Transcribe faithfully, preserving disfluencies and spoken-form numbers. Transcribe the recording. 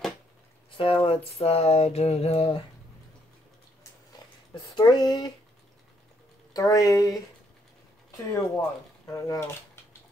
So it's, uh, duh, duh, it's three, three, two, one. I don't know.